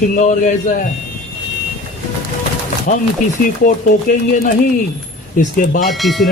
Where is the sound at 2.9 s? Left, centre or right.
Left.